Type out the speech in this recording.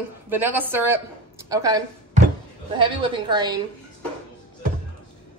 Vanilla syrup, okay. The heavy whipping cream.